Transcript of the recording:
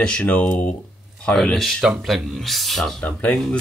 Traditional Polish dumplings. Dumplings.